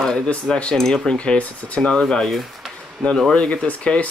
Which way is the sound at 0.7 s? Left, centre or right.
Centre.